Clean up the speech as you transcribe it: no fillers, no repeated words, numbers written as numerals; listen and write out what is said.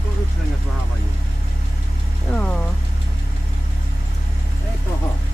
Yksi rengas vähän vajuu. Joo. Ei paha.